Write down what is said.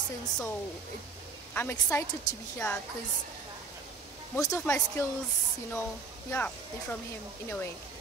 So I'm excited to be here because most of my skills, you know, yeah, they're from him in a way.